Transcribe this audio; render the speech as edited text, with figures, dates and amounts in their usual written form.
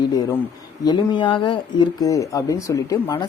ஈடேறும். எளிமையாக இருக்கு அப்படின்னு சொல்லிட்டு மன